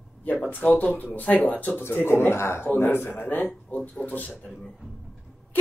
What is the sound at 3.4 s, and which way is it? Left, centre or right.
Speech, left.